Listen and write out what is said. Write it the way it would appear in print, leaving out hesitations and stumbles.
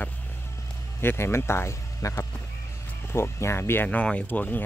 เฮ็ดให้มันตายนะครับ พวกหญ้าเบี้ยน้อย พวกอิหยัง